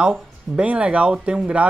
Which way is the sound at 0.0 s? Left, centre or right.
Centre.